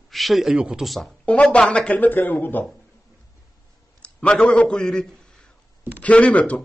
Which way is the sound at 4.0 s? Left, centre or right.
Centre.